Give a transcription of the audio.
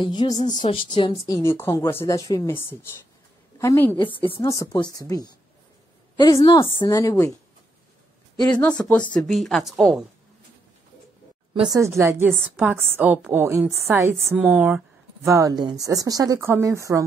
Using such terms in a congratulatory message. I mean, it's not supposed to be. It is not in any way. It is not supposed to be at all. Message like this sparks up or incites more violence, especially coming from